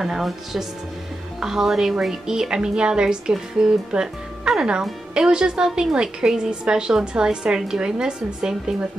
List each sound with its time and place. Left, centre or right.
0.0 s a woman's voice: centre